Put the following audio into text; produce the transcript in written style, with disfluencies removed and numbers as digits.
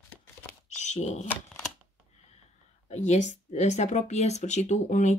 Și se apropie sfârșitul unui